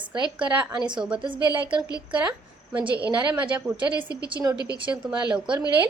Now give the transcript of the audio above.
Subscribe करा आणि सोबतच bell icon click करा, म्हणजे येणाऱ्या माझ्या पुढच्या रेसिपीची नोटिफिकेशन तुम्हाला लवकर मिळेल.